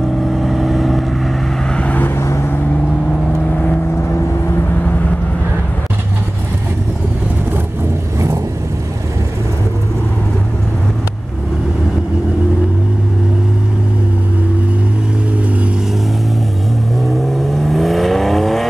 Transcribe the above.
(no speech)